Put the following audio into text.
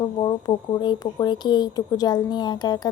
বড় পুকুর, এই পুকুরে কি এইটুকু জাল নিয়ে একা একা।